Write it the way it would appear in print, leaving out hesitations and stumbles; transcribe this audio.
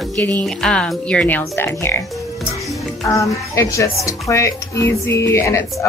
Getting your nails done here? It's just quick, easy, and it's a